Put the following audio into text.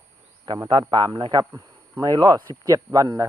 กรรมตัดปาล์มนะครับ ในรอบ17 วันนะ